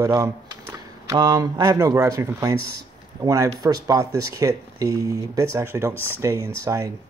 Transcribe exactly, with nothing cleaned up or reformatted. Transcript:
But um, um, I have no gripes and complaints. When I first bought this kit, the bits actually don't stay inside.